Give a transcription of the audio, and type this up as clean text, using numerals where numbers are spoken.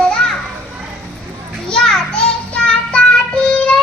या देशासाठी.